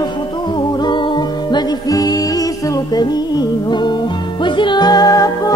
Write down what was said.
O futuro, mas difícil o caminho, pois irá.